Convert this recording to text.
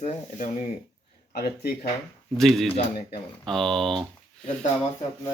এটা উনি আগের থেকেই খায়, জি জি জি জানে কেমন। ও, এটার দাম আছে আপনার।